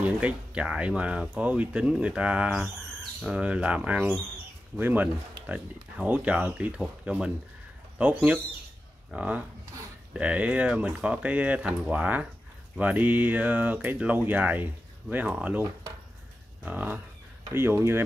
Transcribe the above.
Những cái trại mà có uy tín, người ta làm ăn với mình, hỗ trợ kỹ thuật cho mình tốt nhất đó, để mình có cái thành quả và đi cái lâu dài với họ luôn đó. Ví dụ như.